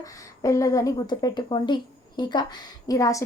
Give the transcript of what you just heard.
వెళ్ళదని గుర్తుపెట్టుకోండి. ఇక ఈ రాశి.